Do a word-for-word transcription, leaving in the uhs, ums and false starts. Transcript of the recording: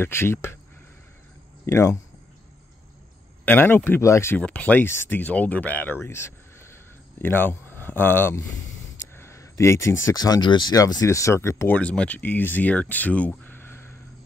They're cheap, you know. And I know people actually replace these older batteries, you know. Um, the eighteen six hundreds, you know, obviously the circuit board is much easier to